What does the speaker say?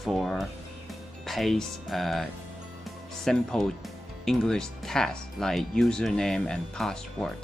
For paste simple English text like username and password.